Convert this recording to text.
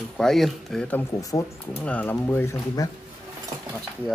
Khóa yên tới tâm cổ phốt cũng là 50 cm. Thì